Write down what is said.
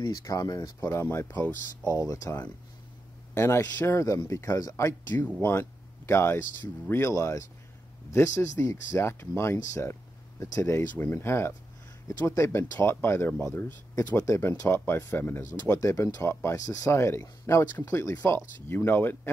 These comments put on my posts all the time. And I share them because I do want guys to realize this is the exact mindset that today's women have. It's what they've been taught by their mothers. It's what they've been taught by feminism. It's what they've been taught by society. Now, it's completely false. You know it.